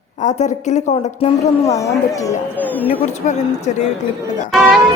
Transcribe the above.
ആ തിരക്കിൽ കോണ്ടാക്ട് നമ്പറൊന്നും വാങ്ങാൻ പറ്റില്ല. ഇതിനെക്കുറിച്ച് പറയുന്ന ചെറിയൊരു ക്ലിപ്പ് ഇതാ.